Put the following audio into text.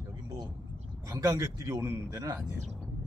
여기 뭐 관광객들이 오는 데는 아니에요.